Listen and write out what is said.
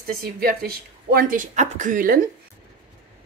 Dass sie wirklich ordentlich abkühlen.